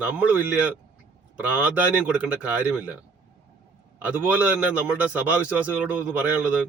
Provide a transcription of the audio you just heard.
നമ്മൾ വലിയ പ്രാധാന്യം കൊടുക്കേണ്ട കാര്യമില്ല. അതുപോലെ തന്നെ നമ്മളുടെ സഭാവിശ്വാസികളോട് ഒന്ന് പറയാനുള്ളത്,